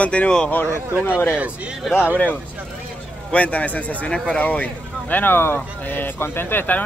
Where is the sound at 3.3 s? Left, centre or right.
Left.